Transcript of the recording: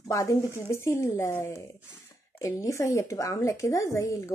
وبعدين بتلبسي الليفه، هي بتبقى عامله كده زي.